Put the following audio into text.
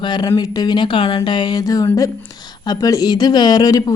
കാരണം മിട്ടുവിനെ കാണാണ്ടായത് കൊണ്ട്. അപ്പോൾ ഇത് വേറൊരു.